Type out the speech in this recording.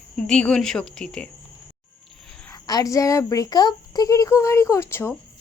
দ্বিগুণ শক্তিতে। আর যারা ব্রেকআপ থেকে রিকভারি করছো,